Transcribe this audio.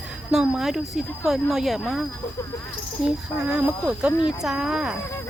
หน่อไม้ดูสิทุกคนหน่อใหญ่มาก นี่ค่ะมะกรูดก็มีจ้า